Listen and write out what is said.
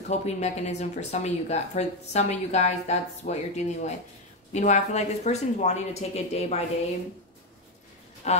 Coping mechanism for some of you guys. For some of you guys, that's what you're dealing with. Meanwhile, I feel like this person's wanting to take it day by day.